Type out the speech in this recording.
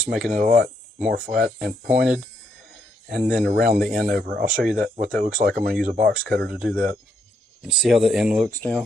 It's making it a lot more flat and pointed, and then around the end over. I'll show you that what that looks like. I'm going to use a box cutter to do that. You see how the end looks now?